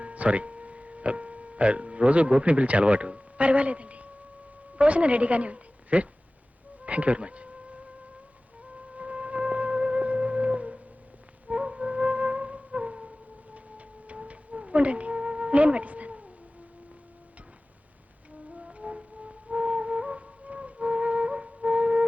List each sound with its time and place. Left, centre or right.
0.0 s music: right
2.3 s a woman's voice: right
6.8 s music: right
18.5 s music: right